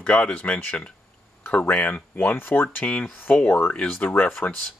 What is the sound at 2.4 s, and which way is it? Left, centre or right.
Speech, left.